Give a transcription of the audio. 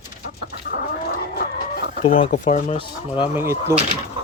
Ito mga ka-farmers, maraming itlog.